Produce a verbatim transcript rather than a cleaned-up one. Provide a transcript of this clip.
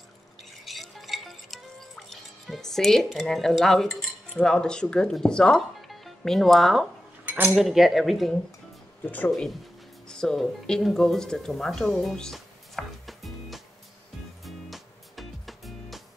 Mix it and then allow it, allow the sugar to dissolve. Meanwhile, I'm gonna get everything to throw in. So in goes the tomatoes.